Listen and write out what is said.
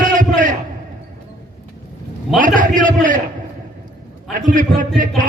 पुढे या, मर्दानकीला पुढे या आणि तुम्ही प्रत्येक गाव.